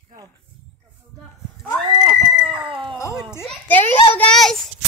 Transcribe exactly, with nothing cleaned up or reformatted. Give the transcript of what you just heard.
Go. Go, go, go. Whoa! Oh, it did. There we go, guys.